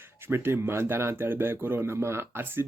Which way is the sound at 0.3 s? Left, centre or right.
Right.